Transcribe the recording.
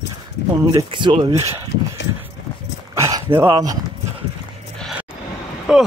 Onun da etkisi olabilir. Devam. Oh.